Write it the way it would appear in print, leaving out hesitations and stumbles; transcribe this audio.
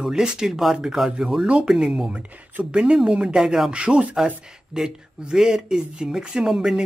Less steel bars because we have low bending moment. So bending moment diagram shows us that where is the maximum bending.